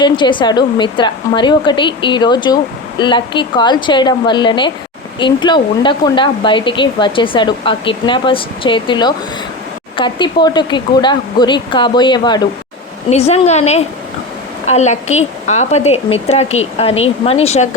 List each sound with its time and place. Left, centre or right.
0.0 s speech: centre